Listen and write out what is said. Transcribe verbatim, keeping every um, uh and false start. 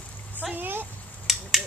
See it?